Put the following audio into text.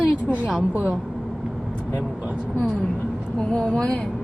초록이 안 보여. 해무가 지금 응. 어마어마해.